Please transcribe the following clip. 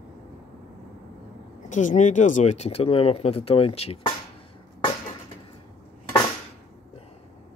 2018, então não é uma planta tão antiga.